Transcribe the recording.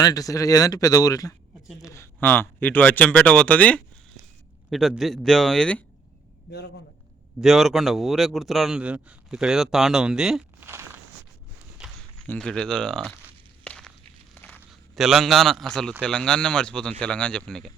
ఇటు ఏదంటే పెద్ద ఊరు ఇట్లా. ఇటు అచ్చంపేట పోతుంది, ఇటు ఏది దేవరకొండ ఊరే గుర్తురాలి. ఇక్కడ ఏదో తాండ ఉంది. ఇంక ఏదో తెలంగాణ, అసలు తెలంగాణనే మర్చిపోతుంది తెలంగాణ చెప్పనీకి.